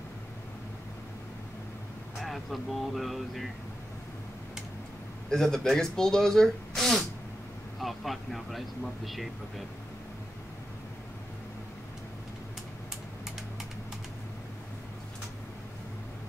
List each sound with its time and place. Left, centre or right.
2.1 s speech: centre
5.3 s speech: centre